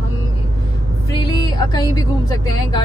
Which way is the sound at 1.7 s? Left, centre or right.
Centre.